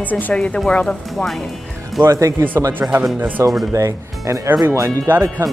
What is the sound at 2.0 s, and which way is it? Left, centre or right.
Speech, right.